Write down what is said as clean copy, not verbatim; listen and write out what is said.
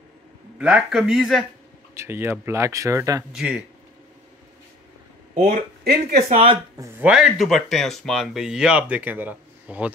Black कमीज है। अच्छा, ये ब्लैक शर्ट है जी। और इनके साथ वाइट दुपट्टे हैं उस्मान भाई, ये आप देखें जरा। बहुत।